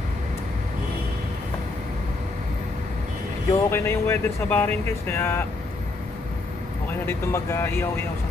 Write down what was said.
Medyo okay na yung weather sa Bahrain guys, kaya okay na dito mag-ihaw-ihaw sa